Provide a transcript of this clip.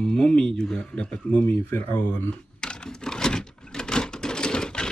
Mumi juga, dapat mumi Fir'aun.